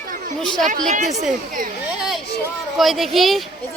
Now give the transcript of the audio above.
মুশরাফ লিখতেছে, কই দেখি।